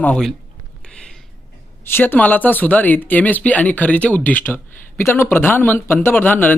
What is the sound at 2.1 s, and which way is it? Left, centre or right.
Speech, left.